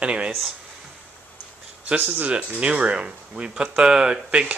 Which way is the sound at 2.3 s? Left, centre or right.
Centre.